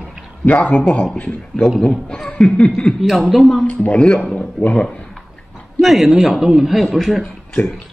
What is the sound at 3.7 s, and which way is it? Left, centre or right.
Speech, left.